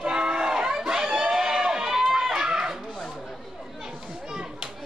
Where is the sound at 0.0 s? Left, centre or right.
Right.